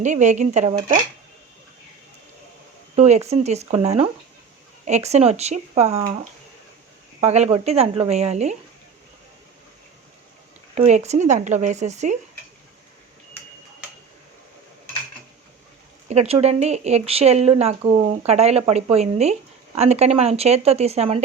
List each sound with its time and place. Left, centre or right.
0.0 s speech: right
2.9 s speech: right
7.2 s speech: right
10.8 s speech: right
16.0 s speech: right